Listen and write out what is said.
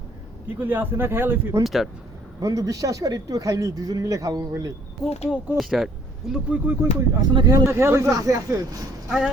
কি করলি, আছে না খেয়াল হইছে? স্টার্ট। বন্ধু, বিশ্বাস কর, একটু খাইনি, দুজন মিলে খাবো বলে। কো কো কো? স্টার্ট। বন্ধু, কই কই কই কই, আছে না খেয়াল, খেয়াল হইছে? বন্ধু, আছে আছে। আয়।